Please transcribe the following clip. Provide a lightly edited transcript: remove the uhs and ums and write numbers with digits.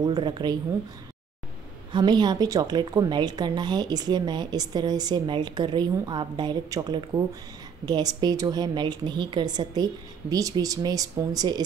रख रही हूँ। हमें यहाँ पे चॉकलेट को मेल्ट करना है, इसलिए मैं इस तरह से मेल्ट कर रही हूँ। आप डायरेक्ट चॉकलेट को गैस पे जो है मेल्ट नहीं कर सकते, बीच बीच में स्पून से।